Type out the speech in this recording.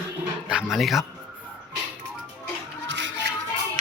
ตามมาเลยครับ